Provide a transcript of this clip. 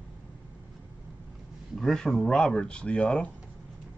Griffin Roberts, the auto.